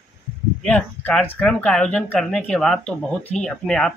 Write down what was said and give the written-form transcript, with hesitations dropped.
यह कार्यक्रम का आयोजन करने के बाद तो बहुत ही अपने आप।